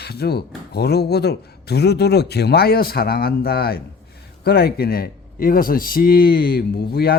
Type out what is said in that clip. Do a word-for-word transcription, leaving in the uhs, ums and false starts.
아주 고루고루 두루두루 겸하여 사랑한다. 그러니까 이것은 시무부야.